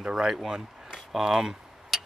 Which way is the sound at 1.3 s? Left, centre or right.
Centre.